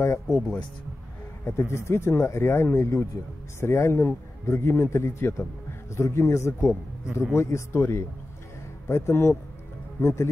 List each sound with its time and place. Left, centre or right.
0.0 s speech: left
1.7 s speech: left